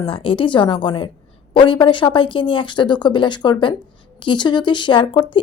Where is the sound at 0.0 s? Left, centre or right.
Left.